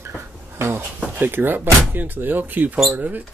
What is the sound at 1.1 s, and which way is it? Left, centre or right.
Speech, right.